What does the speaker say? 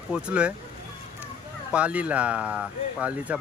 पोचलोय पालीला. पालीचा.